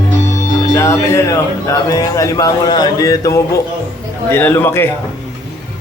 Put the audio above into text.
Ang dami yan, oh. Ang dami ng alimango na hindi na tumubo. Hindi na lumaki.